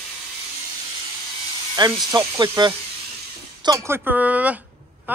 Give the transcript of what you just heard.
Em's top clipper. Top clipper.